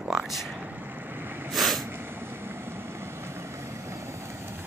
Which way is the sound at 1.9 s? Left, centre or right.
Right.